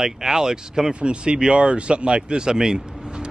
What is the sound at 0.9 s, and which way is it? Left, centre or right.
Speech, right.